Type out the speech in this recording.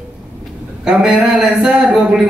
Kamera lensa 25.